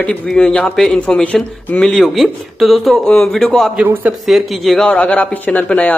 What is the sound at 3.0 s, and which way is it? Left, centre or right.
A man's voice, centre.